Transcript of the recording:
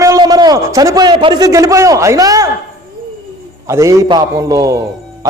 మనం చనిపోయే పరిస్థితికి వెళ్ళిపోయాం. అయినా అదే పాపంలో.